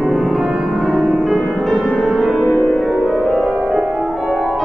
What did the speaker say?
(no speech)